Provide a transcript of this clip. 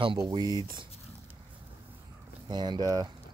Tumbleweeds and